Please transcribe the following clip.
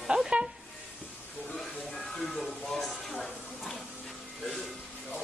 Okay.